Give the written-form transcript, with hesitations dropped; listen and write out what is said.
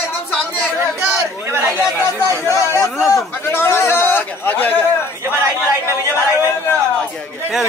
एकदम सामने। बोलो ना तुम। आगे आगे। विजय भाई राइट में, राइट में, विजय भाई राइट में।